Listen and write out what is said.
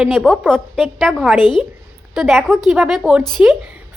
নেব প্রত্যেকটা ঘরেই। তো দেখো কিভাবে করছি।